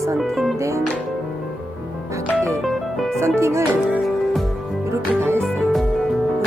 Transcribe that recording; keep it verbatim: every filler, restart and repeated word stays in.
썬팅된 밖에 썬팅을 이렇게 다 했어요.